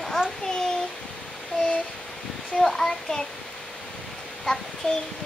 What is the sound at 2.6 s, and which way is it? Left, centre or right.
Speech, centre.